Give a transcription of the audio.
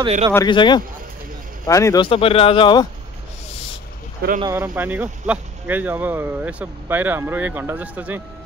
हेरेर फर्किसक्यौँ। पानी ध्वस्त परिरहेछ, अब कुरा नगरौँ पानीको। ल गाइज, अब यसो बाहिर हाम्रो एक घन्टा जस्तो चाहिँ।